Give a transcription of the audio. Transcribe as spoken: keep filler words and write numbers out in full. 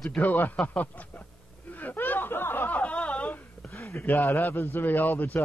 To go out. Yeah, it happens to me all the time.